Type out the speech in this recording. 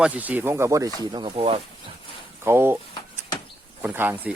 ว่าสิฉีดผมก็บ่ได้ฉีดเนาะครับเพราะว่า เขา ค่อนข้างสิ